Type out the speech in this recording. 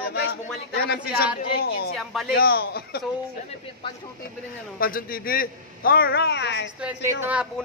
Guys, bumalik na naman si Yan ang pinsan ko. RJ, 15 ang balik. Yo. So, Panchong TV rin yan, oh. Panchong TV. Alright. 6:28 na nga po.